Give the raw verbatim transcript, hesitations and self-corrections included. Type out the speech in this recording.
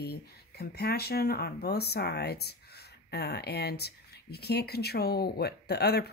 Compassion on both sides, uh, and you can't control what the other